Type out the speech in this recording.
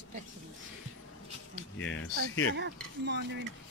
Yes, here. I have mandarin.